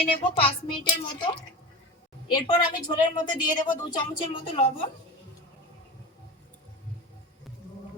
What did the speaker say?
নেব 5 মিনিটের মতো। এরপর আমি ঝোলের মধ্যে দিয়ে দেবো 2 চামচের মতো লবণ।